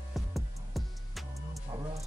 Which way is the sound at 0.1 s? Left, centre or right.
Centre.